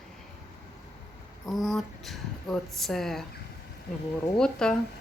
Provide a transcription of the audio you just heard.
От оце ворота.